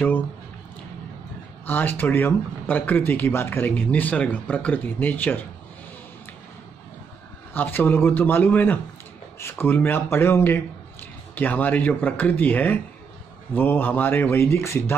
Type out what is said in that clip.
तो आज थोड़ी हम प्रकृति की बात करेंगे, निसर्ग, प्रकृति, नेचर। आप सब लोगों को तो मालूम है ना, स्कूल में आप पढ़े होंगे कि हमारी जो प्रकृति है वो हमारे वैदिक सिद्धांत।